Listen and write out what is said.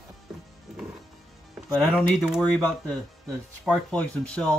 But I don't need to worry about the spark plugs themselves.